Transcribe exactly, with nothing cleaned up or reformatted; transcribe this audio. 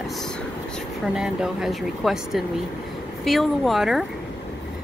Yes, Fernando has requested we feel the water.